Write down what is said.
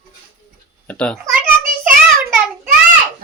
ఎట్టా?